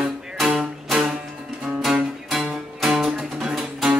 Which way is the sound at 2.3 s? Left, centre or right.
Centre.